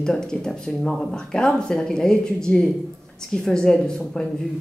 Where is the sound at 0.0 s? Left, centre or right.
Centre.